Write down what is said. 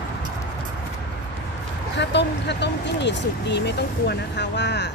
ถ้าต้มจิ้งหรีดสุกดีไม่ต้องกลัวนะคะว่า